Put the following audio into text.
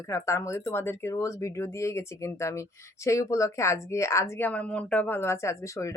খারাপ, তার মধ্যে তোমাদেরকে রোজ ভিডিও দিয়ে গেছি, কিন্তু আমি সেই উপলক্ষে আজকে আজকে আমার মনটাও ভালো আছে, আজকে শরীর।